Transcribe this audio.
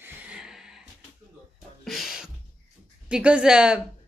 Because.